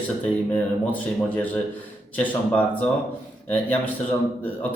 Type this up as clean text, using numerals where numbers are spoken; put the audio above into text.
Jeszcze tej młodszej młodzieży cieszą bardzo. Ja myślę, że o